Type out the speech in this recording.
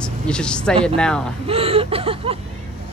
You should say it now.